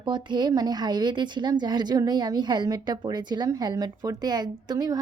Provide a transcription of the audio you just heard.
পথে মানে হাইওয়েতে ছিলাম, যার জন্যই আমি হেলমেটটা পরেছিলাম। হেলমেট পরতে একদমই।